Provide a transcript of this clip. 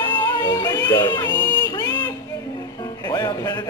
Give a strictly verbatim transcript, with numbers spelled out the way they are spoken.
Well,